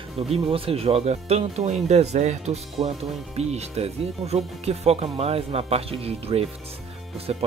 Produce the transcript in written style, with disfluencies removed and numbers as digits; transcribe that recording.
No game você joga tanto em desertos quanto em pistas, e é um jogo que foca mais na parte de drifts. Você pode